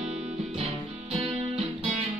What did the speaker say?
(no speech)